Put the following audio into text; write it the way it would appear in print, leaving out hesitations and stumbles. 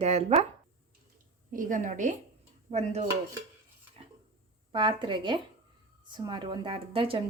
ಅಲ್ವಾ? ಈಗ ನೋಡಿ, ಒಂದು ಪಾತ್ರೆಗೆ ಸುಮಾರು ಒಂದು ಅರ್ಧ ಚಮಚ.